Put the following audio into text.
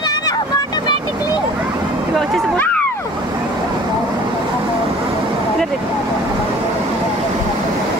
Automatically. अच्छे से बोल, इधर देख।